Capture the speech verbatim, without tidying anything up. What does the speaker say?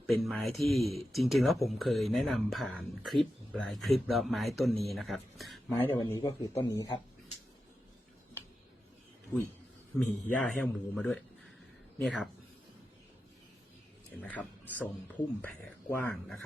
เป็นไม้ที่จริงๆแล้วผมเคยแนะนำผ่านคลิปหลายคลิปแล้วไม้ต้นนี้นะครับ ไม้ในวันนี้ก็คือต้นนี้ครับ อุ้ยมีหญ้าแห้วหมูมาด้วย เนี่ยครับ เห็นไหมครับทรงพุ่มแผ่กว้างนะครับ